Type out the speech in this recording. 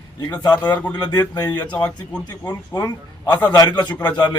इकडे 7,000 कोटीला देत नाही. याच्या मागची कोणती कोण कोण असा झारीतला शुक्राचार्य?